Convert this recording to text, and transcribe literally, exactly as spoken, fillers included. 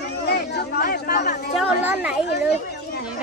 Cho nó nãy luôn.